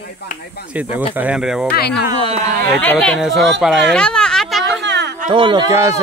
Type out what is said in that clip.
Sí, te gusta Henry a vos. Ay, no jodas. El Carlos tiene eso para él. Todo lo que hace.